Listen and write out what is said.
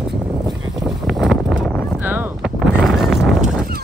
Oh.